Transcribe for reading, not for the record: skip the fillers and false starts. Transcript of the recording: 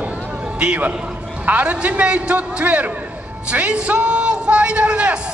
D1 アルティメイト12追走ファイナルです。